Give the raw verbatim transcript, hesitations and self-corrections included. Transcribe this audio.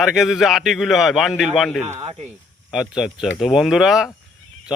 চার কেজি যে আটিগুলো হয়, বান্ডিল বান্ডিল। হ্যাঁ, আটই। আচ্ছা আচ্ছা, তো বন্ধুরা।